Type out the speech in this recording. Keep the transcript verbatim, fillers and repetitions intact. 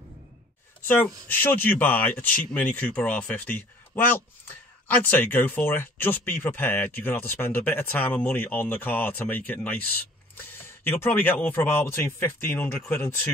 So, should you buy a cheap Mini Cooper R fifty? Well, I'd say go for it. Just be prepared. You're gonna have to spend a bit of time and money on the car to make it nice. You could probably get one for about between fifteen hundred quid and two.